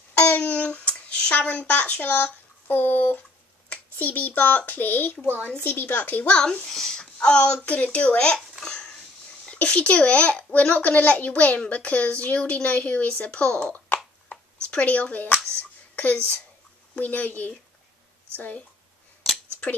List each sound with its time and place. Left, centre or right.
0.2 s a sound: left
1.7 s a woman's voice: left
6.2 s a woman's voice: centre
8.5 s babbling: centre
9.5 s a woman's voice: left
10.7 s a woman's voice: left
14.3 s a sound: left
16.0 s speech: left